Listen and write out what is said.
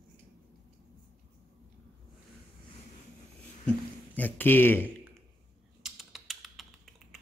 야키.